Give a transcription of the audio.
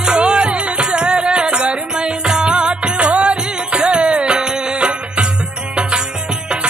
होरी तेरे घर में लाट होरी छे।